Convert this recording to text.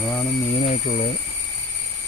അതാണ് മെയിനായിട്ടുള്ളത്.